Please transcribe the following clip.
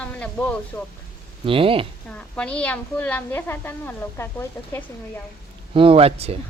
મને બહુ શોખ. હે? હા, પણ ઈ આમ ફૂલ આમ દેખાતા ન લઉં, કાંઈક હોય તો ખેંચીને વહી આવું. શું વાત છે?